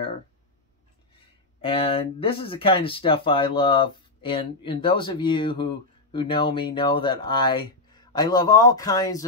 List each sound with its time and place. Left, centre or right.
1.6 s speech: centre